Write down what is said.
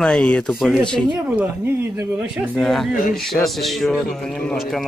И эту полечить. Света не было, не видно было. Сейчас да. Я вижу. Сейчас еще немножко.